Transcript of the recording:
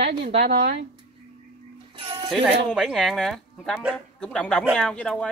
Với người ta thôi. Thì này nó mua 7.000 nè, trăm đó, cũng đồng đồng nhau chứ đâu ai.